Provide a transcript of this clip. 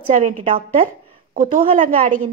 వచ్చావేంటి doctor? కుతూహలంగా అడిగింది.